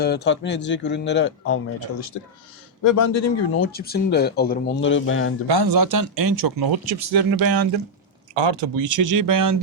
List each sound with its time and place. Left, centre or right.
0.0 s speech: centre
5.5 s speech: right